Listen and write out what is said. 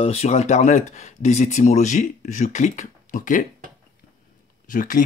sur Internet des étymologies. Je clique, ok. Je clique.